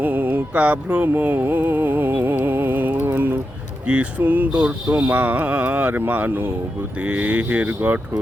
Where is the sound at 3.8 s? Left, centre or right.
Centre.